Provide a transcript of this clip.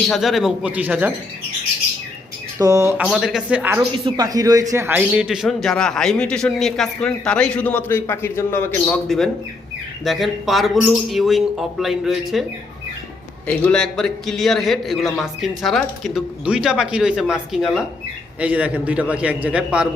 20,000 এবং 25,000। তো আমাদের কাছে আরও কিছু পাখি রয়েছে হাই মিউটেশন। যারা হাই মিউটেশন নিয়ে কাজ করেন তারাই শুধুমাত্র এই পাখির জন্য আমাকে নক দিবেন। দেখেন পারবুলু ইউইং অফলাইন রয়েছে, এগুলো একবারে ক্লিয়ার হেড, এগুলো মাস্কিং ছাড়া, কিন্তু দুইটা পাখি রয়েছে মাস্কিং আলা। এই যে দেখেন দুইটা পাখি এক জায়গায় পার।